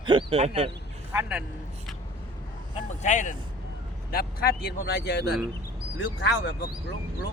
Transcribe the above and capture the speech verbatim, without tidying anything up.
ขั้นนั้นขั้นนั้น ขั้นบักใช้นั่น ดับค่าตีนผมลายเจอตัว อืม ลืมข้าวแบบว่าลงลง.